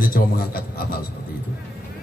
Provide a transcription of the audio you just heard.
Coba mengangkat hal-hal seperti itu.